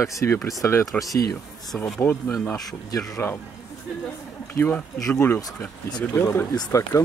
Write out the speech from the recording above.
Так себе представляют Россию, свободную нашу державу. Пиво Жигулевское, если кто забыл. И стакан.